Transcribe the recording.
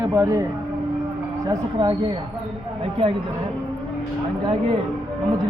ಬಾರಿ ಶಾಸಕರಾಗಿ ಆಯ್ಕೆಯಾಗಿದ್ದಾರೆ. ಹಾಗಾಗಿ ನಮ್ಮ ಜಿಲ್ಲೆ.